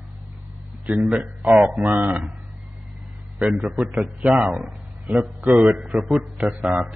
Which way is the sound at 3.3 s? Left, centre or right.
Centre.